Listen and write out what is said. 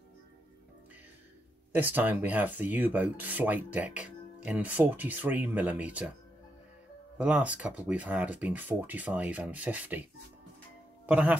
This time we have the U-boat flight deck in 43mm. The last couple we've had have been 45 and 50. But I have